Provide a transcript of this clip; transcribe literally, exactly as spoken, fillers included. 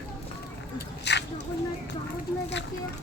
জগন্নাথ জগন্নাথ আছে।